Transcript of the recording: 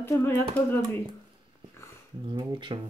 Zobaczymy, jak to zrobi. Zobaczymy.